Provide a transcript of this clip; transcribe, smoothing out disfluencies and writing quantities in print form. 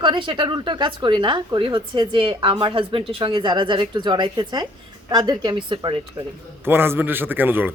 করে সেটার উল্টো কাজ করি না, করি হচ্ছে যে আমার হাজবেন্ডের সঙ্গে যারা যারা একটু জড়াইতে চায় তাদেরকে আমি সেপারেট করি। তোমার হাজবেন্ডের সাথে কেন জড়াতে?